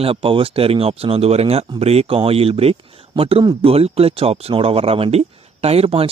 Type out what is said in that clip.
Power steering option வந்து வருங்க. Break oil break மற்றும் டுவல் கிளச் ஆப்ஷனோட வர்ற வண்டி. Tyre points.